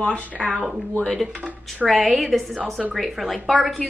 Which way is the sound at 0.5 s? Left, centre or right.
Right.